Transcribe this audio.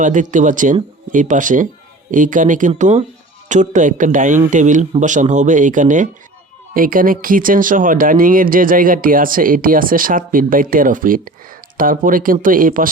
দেখতে পাচ্ছেন এই পাশে এইখানে কিন্তু ছোট্ট একটা ডাইনিং টেবিল বসানো হবে। এখানে কিচেন সহ ডাইনিং এর যে জায়গাটি আছে এটি আছে 7 feet by 13 fit. তারপরে কিন্তু এই পাশে।